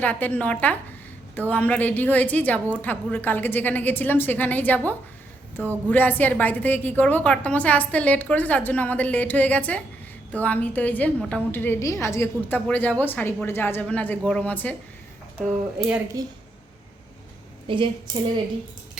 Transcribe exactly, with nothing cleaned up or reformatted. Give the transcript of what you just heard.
রাতের নটা। তো আমরা রেডি হয়েছি, যাব ঠাকুর, কালকে যেখানে গেছিলাম সেখানেই যাব। তো ঘুরে আসি, আর বাড়িতে থেকে কী করবো। কর্তামশাই আসতে লেট করেছে, যার জন্য আমাদের লেট হয়ে গেছে। তো আমি তো এই যে মোটামুটি রেডি, আজকে কুর্তা পরে যাব, শাড়ি পরে যাওয়া যাবে না, যে গরম আছে। তো এই আর কি, এই যে ছেলে রেডি।